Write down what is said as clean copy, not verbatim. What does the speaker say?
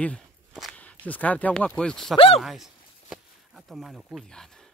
Esses caras têm alguma coisa com o Satanás. Ah, tomar no cu, viado.